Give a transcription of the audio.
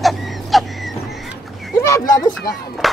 I b'a bila a bɛ sigi a kan.